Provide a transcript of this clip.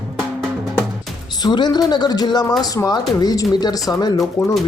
સુરેન્દ્રનગર જિલ્લામાં સ્માર્ટ વીજ મીટર સામે લોકોનો